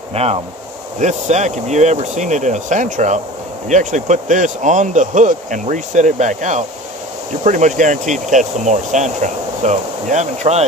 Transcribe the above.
Now, this sack, if you've ever seen it in a sandtrout, if you actually put this on the hook and reset it back out, you're pretty much guaranteed to catch some more sand trout. So if you haven't tried